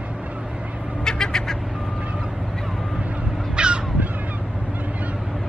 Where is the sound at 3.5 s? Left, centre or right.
Right.